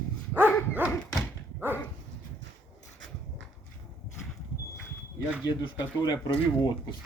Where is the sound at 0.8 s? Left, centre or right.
Right.